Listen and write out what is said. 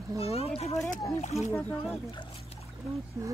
ଏଠି ବଢିଆ fees massage ହବ।